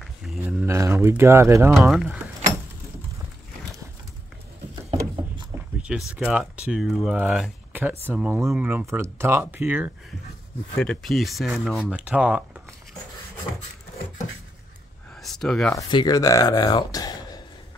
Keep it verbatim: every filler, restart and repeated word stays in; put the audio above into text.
And uh, we got it on. We just got to uh, cut some aluminum for the top here and fit a piece in on the top. Still got to figure that out.